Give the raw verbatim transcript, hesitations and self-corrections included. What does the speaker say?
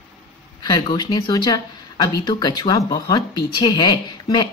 खरगोश ने सोचा, अभी तो कछुआ बहुत पीछे है, मैं।